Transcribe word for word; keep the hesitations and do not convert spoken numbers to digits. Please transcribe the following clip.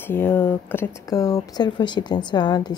Cred că observă și dânsa.